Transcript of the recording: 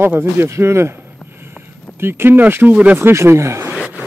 Was sind hier schöne, die Kinderstube der Frischlinge.